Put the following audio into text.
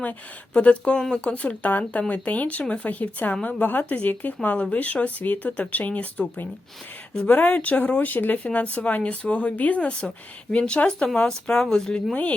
Податковими консультантами та іншими фахівцями, багато з яких мали вищу освіту та вчені ступені. Збираючи гроші для фінансування свого бізнесу, він часто мав справу з людьми,